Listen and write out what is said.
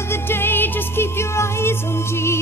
The day, just keep your eyes on Jesus.